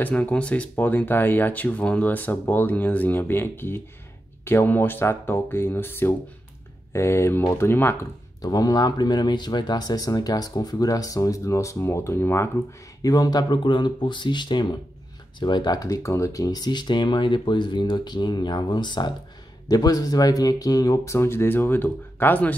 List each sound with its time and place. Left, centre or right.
0.0 s speech: centre; by 8.1 s left
8.4 s speech: left
13.0 s speech: left
19.7 s speech: left